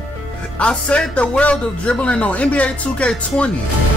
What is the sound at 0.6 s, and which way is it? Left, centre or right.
Speech, left.